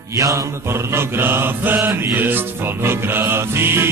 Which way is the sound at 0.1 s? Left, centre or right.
Right.